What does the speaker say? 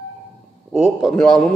Opa, meu aluno.